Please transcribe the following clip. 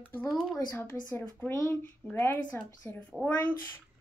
Blue is opposite of green, and red is opposite of orange.